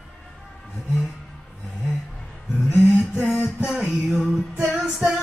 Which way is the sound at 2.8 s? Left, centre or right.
Centre.